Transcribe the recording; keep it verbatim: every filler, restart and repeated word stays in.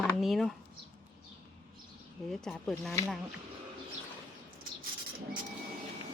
มาณนี้เนาะ เดี๋ยวจะจ๋าเปิดน้ำล้าง